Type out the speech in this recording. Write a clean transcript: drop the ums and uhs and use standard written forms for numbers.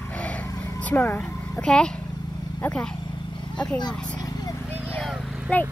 Tomorrow, okay? Okay. Okay, guys. Late.